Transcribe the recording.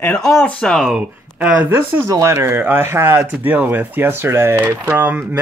And also, this is the letter I had to deal with yesterday from